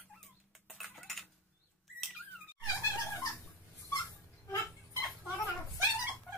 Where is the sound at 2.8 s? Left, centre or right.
Left.